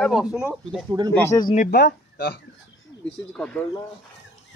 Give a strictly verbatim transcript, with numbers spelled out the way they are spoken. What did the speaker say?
ବସୁନୁ। This is Nibba. This is କଦଳୀ ନା।